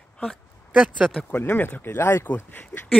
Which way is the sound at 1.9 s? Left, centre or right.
Left.